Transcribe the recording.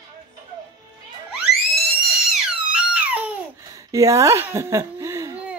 Yeah?